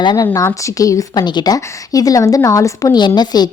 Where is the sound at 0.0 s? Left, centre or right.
Left.